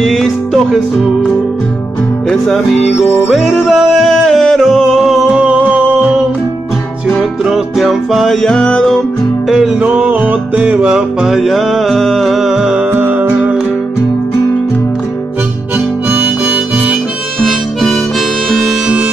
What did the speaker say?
Cristo Jesús es amigo verdadero. Si otros te han fallado, Él no te va a fallar.